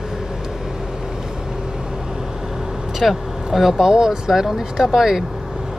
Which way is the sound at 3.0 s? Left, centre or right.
Centre.